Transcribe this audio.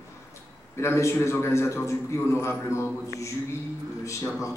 Mesdames, Messieurs les organisateurs du prix, honorables membres du jury, chers partenaires.